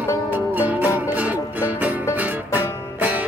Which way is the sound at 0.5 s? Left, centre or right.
Right.